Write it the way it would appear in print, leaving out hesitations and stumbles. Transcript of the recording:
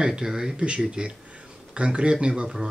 И пишите конкретный вопрос.